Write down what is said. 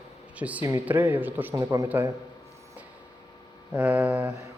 Чи 7,3, я вже точно не пам'ятаю.